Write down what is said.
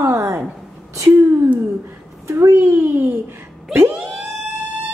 1, 2, 3, peace.